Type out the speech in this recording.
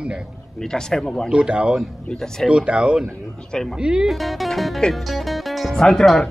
Nitasema bwana. Tutaona. Nitasema. Tutaona. Sema. Central.